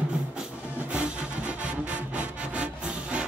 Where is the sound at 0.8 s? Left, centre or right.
Centre.